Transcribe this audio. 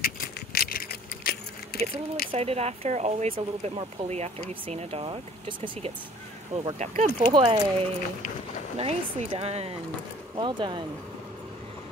He gets a little excited after, always a little bit more pulley after he's seen a dog, just because he gets a little worked up. Good boy! Nicely done. Well done.